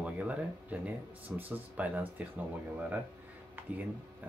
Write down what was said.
Технологиялары және сымсыз байланыс технологиялары деген.